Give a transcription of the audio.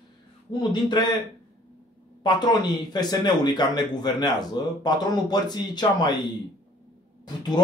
Unul dintre patronii FSN-ului care ne guvernează, patronul părții cea mai puturoasă.